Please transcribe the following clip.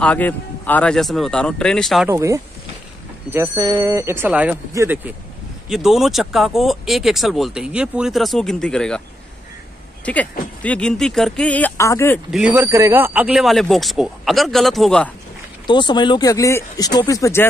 आगे आ रहा है, जैसे मैं बता रहा हूँ ट्रेन स्टार्ट हो गई है, जैसे एक्सल आएगा, ये देखिए ये दोनों चक्का को एक एक्सल बोलते हैं, ये पूरी तरह से वो गिनती करेगा, ठीक है। तो ये गिनती करके ये आगे डिलीवर करेगा अगले वाले बॉक्स को। अगर गलत होगा तो समझ लो कि अगले स्टॉपेज पे।